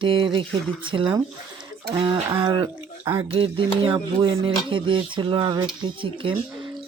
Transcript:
রেখে দিচ্ছিলাম। আর আগের দিনই আব্বু এনে রেখে দিয়েছিল আরও একটি চিকেন।